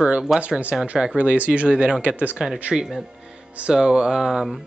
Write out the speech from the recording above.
For a Western soundtrack release, usually they don't get this kind of treatment. So